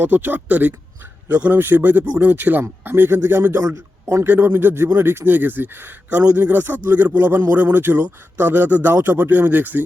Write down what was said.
গত 4 তারিখ যখন আমি শিববাড়িতে প্রোগ্রামে ছিলাম, আমি এখান থেকে আমি on kind of নিজের জীবনে রিস্ক নিয়ে গেছি। কারণ ওই দিনকার ছাত্রলীগের পোলাপান মরে মরে ছিল, তাদের হাতে দাও চাপাটি আমি দেখছি।